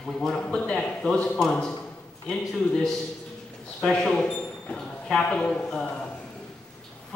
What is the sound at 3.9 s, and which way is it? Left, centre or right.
Speech, centre.